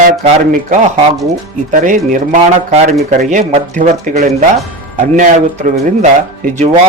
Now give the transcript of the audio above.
ಕಾರ್ಮಿಕ ಹಾಗೂ ಇತರೆ ನಿರ್ಮಾಣ ಕಾರ್ಮಿಕರಿಗೆ ಮಧ್ಯವರ್ತಿಗಳಿಂದ ಅನ್ಯಾಯವಾಗುತ್ತಿರುವುದರಿಂದ ನಿಜವಾದ.